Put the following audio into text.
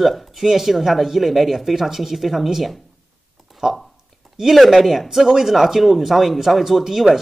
均线系统下的一类买点，非常清晰，非常明显。好，一类买点这个位置呢，进入女仓位，女仓位之后第一稳。